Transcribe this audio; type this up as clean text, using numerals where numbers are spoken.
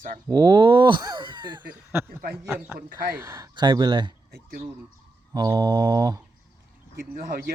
โอ้ จะไปเยี่ยมคนไข้ ใครเป็นไร ไอ้จรูน อ๋อ กินเหล้าเยอะ